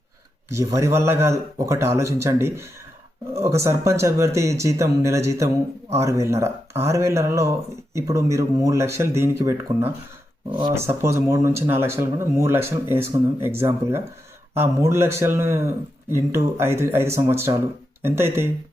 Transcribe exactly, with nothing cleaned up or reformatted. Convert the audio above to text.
ఎవరి వల్ల కాదు. ఒకటి ఆలోచించండి, ఒక సర్పంచ్ అభ్యర్థి జీతం నెల జీతం ఆరు వేలున్నర. ఆరు వేలన్నరలో ఇప్పుడు మీరు మూడు లక్షలు దీనికి పెట్టుకున్న, సపోజ్ మూడు నుంచి నాలుగు లక్షలు అనుకుంటే మూడు లక్షలు వేసుకుందాం ఎగ్జాంపుల్గా. ఆ మూడు లక్షలను ఇంటూ ఐదు ఐదు సంవత్సరాలు ఎంత అయితే?